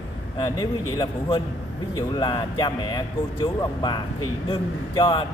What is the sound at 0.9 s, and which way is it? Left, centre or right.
Speech, centre.